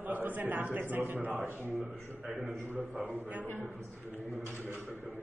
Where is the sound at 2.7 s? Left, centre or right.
Right.